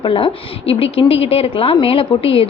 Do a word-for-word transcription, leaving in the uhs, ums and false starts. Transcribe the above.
இப்படி கிண்டிக்கிட்டே இருக்கலாம். மேலே போட்டு.